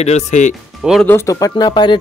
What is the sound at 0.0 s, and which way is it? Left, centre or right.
Speech, left.